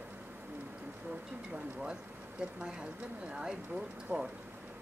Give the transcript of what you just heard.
Important one was that my husband and I both thought.